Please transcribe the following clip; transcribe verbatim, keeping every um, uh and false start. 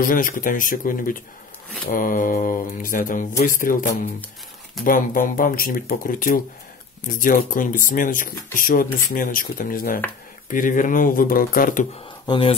Пружиночку, там еще какой-нибудь, э, не знаю, там выстрел, там бам-бам-бам, что-нибудь покрутил, сделал какую-нибудь сменочку, еще одну сменочку, там, не знаю, перевернул, выбрал карту, он ее.